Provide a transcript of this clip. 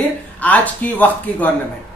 आज की वक्त की गवर्नमेंट।